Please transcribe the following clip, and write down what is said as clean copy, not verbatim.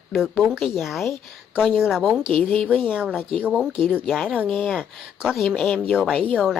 Được 4 cái giải, coi như là 4 chị thi với nhau là chỉ có 4 chị được giải thôi nghe. Có thêm em vô 7 vô là.